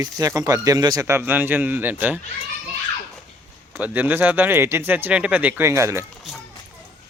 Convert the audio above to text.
క్రీస్తు శకం 18వ శతాబ్దానికి చెందిందంట. 18వ శతాబ్దం 18th century అంటే పెద్ద ఎక్కువేం కాదులే.